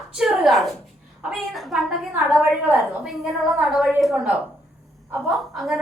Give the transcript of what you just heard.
ചെറുകാട്. അപ്പൊ ഈ പണ്ടൊക്കെ നടവഴികളായിരുന്നു. അപ്പൊ ഇങ്ങനെയുള്ള നടവഴിയൊക്കെ ഉണ്ടാവും. അപ്പൊ അങ്ങനെ.